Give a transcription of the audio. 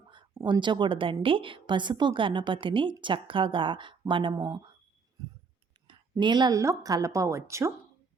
ఉంచకూడదండి. పసుపు గణపతిని చక్కగా మనము నీళ్ళల్లో కలపవచ్చు.